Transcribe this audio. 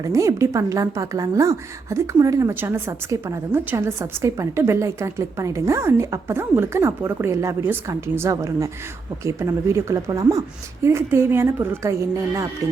எப்படி பண்ணலான்னு பார்க்கலாங்களா? அதுக்கு முன்னாடி நம்ம சேனல் சப்ஸ்கிரைப் பண்ணாதவங்க சேனலை சப்ஸ்கிரைப் பண்ணிவிட்டு bell icon click பண்ணிவிடுங்க. அப்போ தான் உங்களுக்கு நான் போடக்கூடிய எல்லா வீடியோஸ் கண்டினியூஸாக வருங்க. ஓகே, இப்போ நம்ம வீடியோக்குள்ளே போகலாமா? இதுக்கு தேவையான பொருட்கள் என்னென்ன.